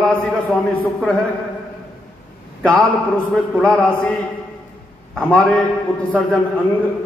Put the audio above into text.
राशि का स्वामी शुक्र है। काल पुरुष में तुला राशि हमारे उत्सर्जन अंग।